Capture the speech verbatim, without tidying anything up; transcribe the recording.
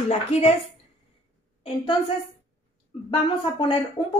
Chilaquiles. Entonces vamos a poner un poco.